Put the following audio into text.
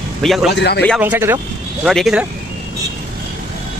भैया, भैया आप रॉन्ग साइड चल रहे हो, थोड़ा देख के चला।